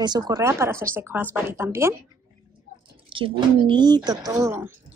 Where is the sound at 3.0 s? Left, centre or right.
Centre.